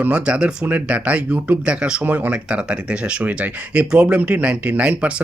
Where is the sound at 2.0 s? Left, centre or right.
Right.